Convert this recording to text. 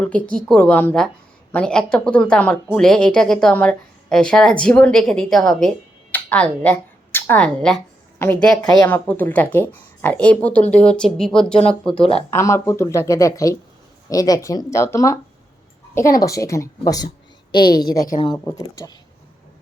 পুতুলকে কি করব আমরা? মানে একটা পুতুল তো আমার কুলে, এটাকে তো আমার সারা জীবন রেখে দিতে হবে। আল্লাহ আল্লাহ, আমি দেখাই আমার পুতুলটাকে। আর এই পুতুল দুই হচ্ছে বিপজ্জনক পুতুল। আর আমার পুতুলটাকে দেখাই, এই দেখেন, যাও তোমা এখানে বসো, এখানে বসো। এই যে দেখেন আমার পুতুলটা।